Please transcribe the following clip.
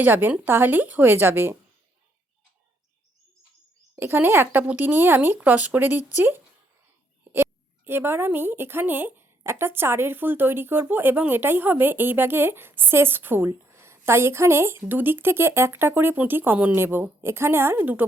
যাবেন, তাহলেই হয়ে যাবে। এখানে একটা পুঁতি নিয়ে আমি ক্রস করে দিচ্ছি। এবার আমি এখানে একটা চারের ফুল তৈরি করব এবং এটাই হবে এই ব্যাগের শেষ ফুল। তাই এখানে দুদিক থেকে একটা করে পুঁতি কমন নেব, এখানে আর দুটো।